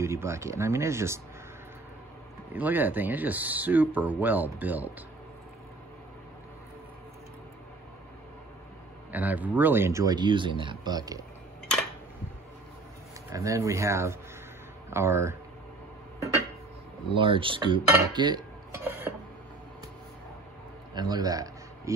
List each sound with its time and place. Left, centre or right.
0.0 s speech: centre
2.5 s speech: centre
9.1 s speech: centre
13.3 s speech: centre
17.1 s speech: centre
18.1 s dishes: centre
20.9 s speech: centre